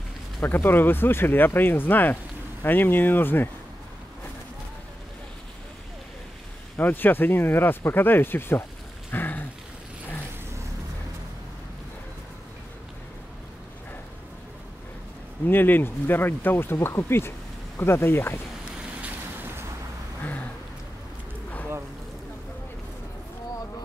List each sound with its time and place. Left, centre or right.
0.4 s speech: left
6.8 s speech: left
9.1 s rain on surface: left
15.4 s speech: left
18.9 s boat: right